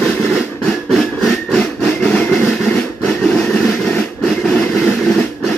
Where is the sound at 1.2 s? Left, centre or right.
Centre.